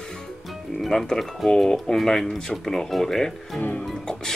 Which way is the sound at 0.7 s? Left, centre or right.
Centre.